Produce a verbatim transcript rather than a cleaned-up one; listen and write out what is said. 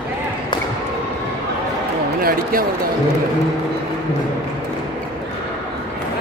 ഓ, അങ്ങനെ അടിക്കാൻ.